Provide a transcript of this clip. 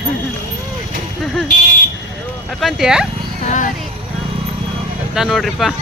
ಹಾಕೊಂತೀಯ ಅಂತ ನೋಡ್ರಿಪ್ಪ.